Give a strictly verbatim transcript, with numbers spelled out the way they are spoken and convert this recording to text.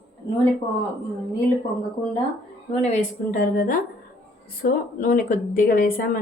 నూనె పో నీళ్ళు పొంగకుండా నూనె వేసుకుంటారు కదా, సో నూనె కొద్దిగా వేసామంటే.